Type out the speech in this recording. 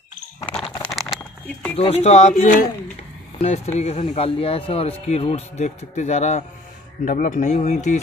दोस्तों आप ये मैंने इस तरीके से निकाल लिया है इसे, और इसकी रूट्स देख सकते ज़्यादा डेवलप नहीं हुई थी।